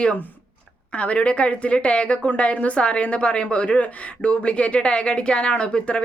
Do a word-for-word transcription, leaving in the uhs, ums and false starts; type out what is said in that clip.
അവരുടെ കഴുത്തിൽ ടാഗൊക്കെ ഉണ്ടായിരുന്നു സാറേ എന്ന് പറയുമ്പോൾ, ഒരു ഡ്യൂപ്ലിക്കേറ്റ് ടാഗ് അടിക്കാനാണോ ഇപ്പോൾ ഇത്ര?